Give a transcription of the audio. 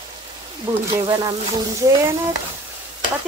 Bhunje when I'm bhunje in it. But